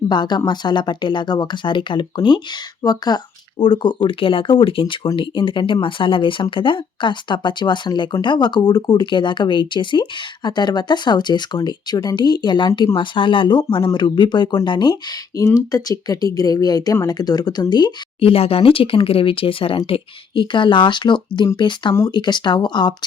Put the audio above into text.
బాగా మసాలా పట్టేలాగా ఒకసారి కలుపుకుని ఒక ఉడుకు ఉడికేలాగా ఉడికించుకోండి. ఎందుకంటే మసాలా వేసాం కదా, కాస్త పచ్చివాసన లేకుండా ఒక ఉడుకు ఉడికేదాకా వెయిట్ చేసి ఆ తర్వాత సర్వ్ చేసుకోండి. చూడండి, ఎలాంటి మసాలాలు మనం రుబ్బిపోయకుండానే ఇంత చిక్కటి గ్రేవీ అయితే మనకు దొరుకుతుంది. ఇలాగానే చికెన్ గ్రేవీ చేశారంటే. ఇక లాస్ట్లో దింపేస్తాము. ఇక స్టవ్ ఆఫ్.